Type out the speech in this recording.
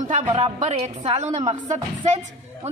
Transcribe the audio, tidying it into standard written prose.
था बराबर एक साल उन्हें मकसद से।